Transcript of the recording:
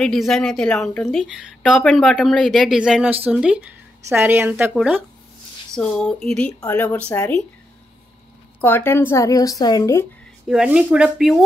Design అయితే ఇలా ఉంటుంది. టాప్ అండ్ బాటంలో ఇదే డిజైన్ వస్తుంది శారీ అంతా కూడా. సో ఇది all over sari, cotton sari వస్తాయండి. ఇవన్నీ కూడా ప్యూర్.